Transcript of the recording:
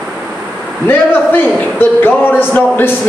Never think that God is not listening.